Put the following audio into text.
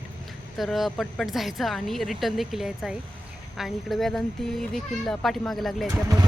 तर पटपट जायचं आणि रिटर्न देखील यायचं आहे. आणि इकडे वेदांती देखील पाठीमागे लागले आहे, त्यामुळे.